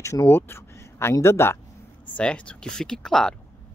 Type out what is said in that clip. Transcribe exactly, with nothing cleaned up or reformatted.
No outro ainda dá, certo? Que fique claro.